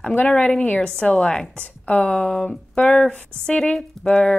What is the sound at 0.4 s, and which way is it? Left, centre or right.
A woman's voice, left.